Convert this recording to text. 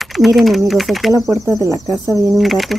Miren amigos, aquí a la puerta de la casa viene un gato.